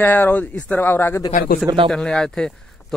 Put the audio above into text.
है और इस तरफ और आगे दिखाने की कोशिश करता हूँ। टहलने आए थे। तो।